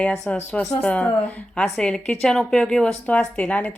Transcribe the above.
असं स्वस्त असेल, किचन उपयोगी वस्तू असतील आणि.